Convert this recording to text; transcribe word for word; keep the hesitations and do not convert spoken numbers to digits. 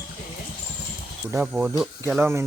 ಕುಡ ಪೋದು ಕೆಲವು.